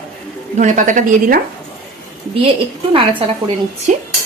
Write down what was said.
ধনে পাতাটা দিয়ে দিলাম, দিয়ে একটু নাড়াচাড়া করে নিচ্ছি।